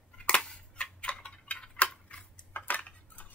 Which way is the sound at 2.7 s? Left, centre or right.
Left.